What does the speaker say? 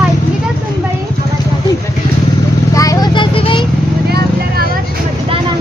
ऐकली का सुनबाई? काय हो सासूबाई? उद्या आपल्या गावात मतदान.